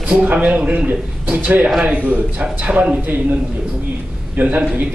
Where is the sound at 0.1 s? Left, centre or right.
Right.